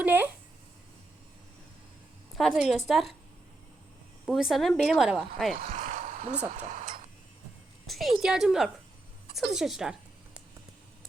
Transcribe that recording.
Ne? Haritayı göster. Bu sanırım benim araba. Aynen. Bunu satacağım. Çünkü ihtiyacım yok. Satış açılar.